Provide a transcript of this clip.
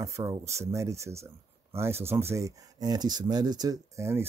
Afro-Semitism, right? So some say anti-Semitism,